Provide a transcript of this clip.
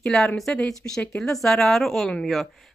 Bitkilerimize de hiçbir şekilde zararı olmuyor.